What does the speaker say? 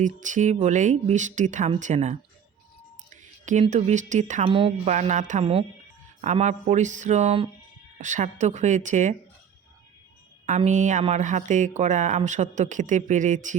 দিচ্ছি বলেই বৃষ্টি থামছে না। কিন্তু বৃষ্টি থামুক বা না থামুক, আমার পরিশ্রম সার্থক হয়েছে। আমি আমার হাতে করা আমসত্ত্ব খেতে পেরেছি।